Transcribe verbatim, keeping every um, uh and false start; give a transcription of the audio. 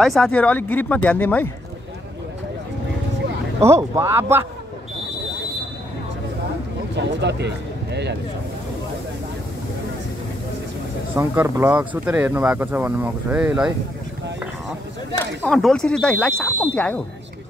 है साथीहरू अलिक ग्रिपमा ध्यान दिउँ है। ओहो बाबा, शङ्कर भ्लग सुतेर हेर्नु भएको छ भन्नुभएको छ है। ल है अँ डोल्छेरी दाइ लाइक साह्रो कम्ती आयो।